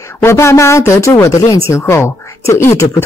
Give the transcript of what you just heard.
我爸妈得知我的恋情后，就一直不。